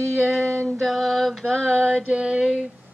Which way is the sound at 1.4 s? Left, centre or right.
Centre.